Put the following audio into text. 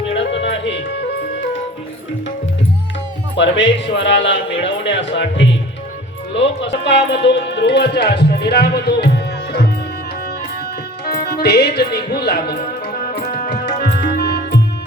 मिळत नाही. परमेश्वराला मिळवण्यासाठी लोकमधून, ध्रुवच्या शरीरामधून तेज निघू लागलं.